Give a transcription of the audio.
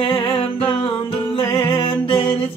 Land on the land, and it's